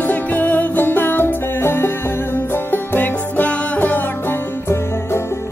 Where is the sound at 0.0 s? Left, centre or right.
Left.